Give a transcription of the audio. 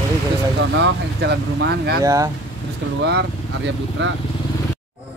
Terus sono jalan perumahan kan. Iya. Terus keluar Arya Putra.